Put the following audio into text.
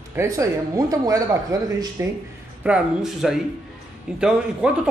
É isso aí, é muita moeda bacana que a gente tem para anúncios aí. Então, enquanto eu tô